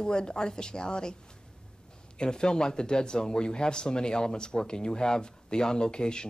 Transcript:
Artificiality. In a film like The Dead Zone, where you have so many elements working, you have the on-location.